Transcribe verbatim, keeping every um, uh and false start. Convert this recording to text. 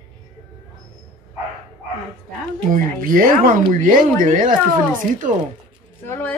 Ahí está, ¿ves? Ahí Muy bien, está, Juan, muy bien, de veras, te felicito. Solo